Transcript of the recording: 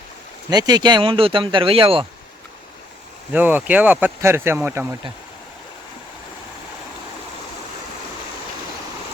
નથી ક્યાંય ઊંડું, તમતર વૈયાવો. જોવો કેવા પથ્થર છે મોટા મોટા.